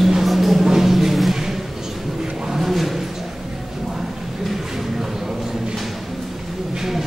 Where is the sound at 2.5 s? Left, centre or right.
Centre.